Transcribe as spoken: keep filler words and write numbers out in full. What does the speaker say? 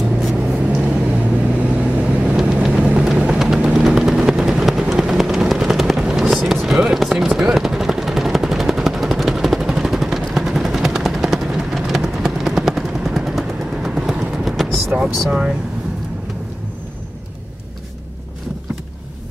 Seems good, seems good. Stop sign.